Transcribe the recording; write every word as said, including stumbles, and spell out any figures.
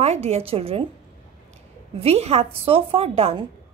My dear children, we have so far done.